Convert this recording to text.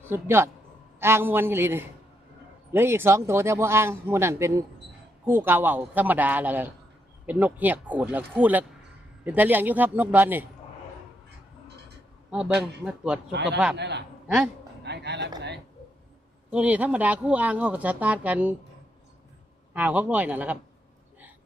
สุดยอด อ่างมวนอีหลีนี่ เหลืออีกสองตัวแต่บ่อ่างหมู่นั่นเป็นคู่กาเหว่าธรรมดาแล้วก็เป็นนกเหียกขูดแล้วคู่แล้วเป็นตะเลียงอยู่ครับ นกดอนนี่ มาเบิ่งมาตรวจสุขภาพ ฮะ ขายอะไรไปไหน ตัวนี้ธรรมดาคู่อ่างเขาก็สตาร์ทกัน500-600นั่นแหละครับ